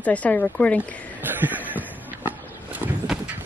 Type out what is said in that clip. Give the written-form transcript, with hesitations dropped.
I started recording.